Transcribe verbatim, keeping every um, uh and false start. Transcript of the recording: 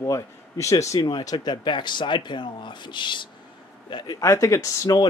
Boy, you should have seen when I took that back side panel off. Jeez. I think it snowed.